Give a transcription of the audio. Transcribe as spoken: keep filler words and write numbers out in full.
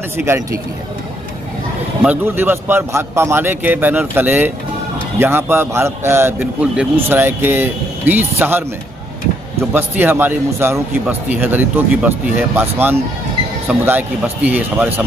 इसकी गारंटी की है। मजदूर दिवस पर भाकपा माले के बैनर तले यहाँ पर भारत बिल्कुल बेगूसराय के बीच शहर में जो बस्ती है, हमारी मुसहरों की बस्ती है, दलितों की बस्ती है, पासवान समुदाय की बस्ती है, हमारे।